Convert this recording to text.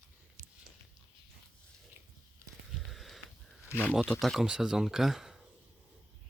Mam oto taką sadzonkę.